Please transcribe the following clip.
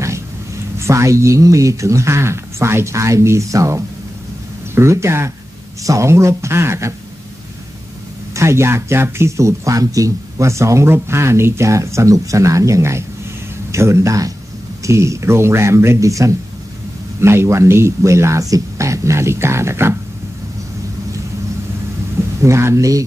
ไง ฝ่ายหญิงมีถึง5ฝ่ายชายมี2หรือจะ2 รบ 5ครับ ถ้าอยากจะพิสูจน์ความจริงว่า2 รบ 5นี้จะสนุกสนานยังไง เชิญได้ที่โรงแรมเรดดิสันในวันนี้เวลา 18 นาฬิกานะครับ งานนี้